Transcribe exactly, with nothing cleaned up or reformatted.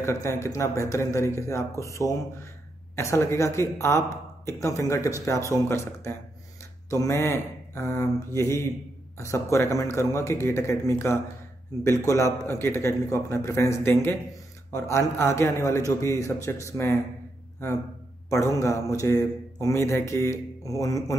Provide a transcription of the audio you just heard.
करते हैं, कितना बेहतरीन तरीके से आपको सोम ऐसा लगेगा कि आप एकदम फिंगर टिप्स पे आप सोम कर सकते हैं। तो मैं यही सबको रेकमेंड करूँगा कि गेट एकेडमी का बिल्कुल आप गेट एकेडमी को अपना प्रेफरेंस देंगे। और आगे आने वाले जो भी सब्जेक्ट्स मैं पढ़ूँगा, मुझे उम्मीद है कि उन उन।